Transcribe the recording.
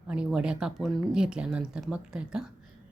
आणि वड्या कापून घेतल्यानंतर मग ताका.